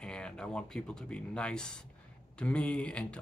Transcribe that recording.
And I want people to be nice to me and to